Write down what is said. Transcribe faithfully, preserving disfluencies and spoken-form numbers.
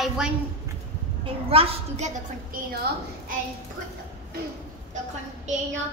I went and rushed to get the container and put the, the container.